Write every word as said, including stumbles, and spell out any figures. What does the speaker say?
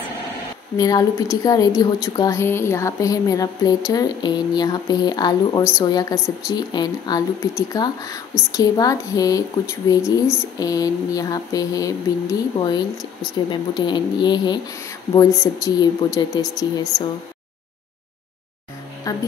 मेरा आलू पिटिका रेडी हो चुका है। यहाँ पे है मेरा प्लेटर एंड यहाँ पे है आलू और सोया का सब्जी एंड आलू पिटिका। उसके बाद है कुछ वेजीज एंड यहाँ पे है भिंडी बॉइल्ड, उसके बाद बैम्बू एंड ये है बॉइल्ड सब्जी, ये बहुत ज़्यादा टेस्टी है। सो अभी।